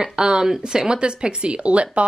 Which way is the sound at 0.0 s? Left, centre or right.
Right.